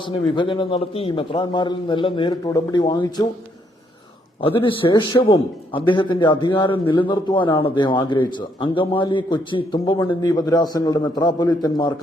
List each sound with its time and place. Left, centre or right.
0.0 s a man's voice: centre
4.4 s a man's voice: centre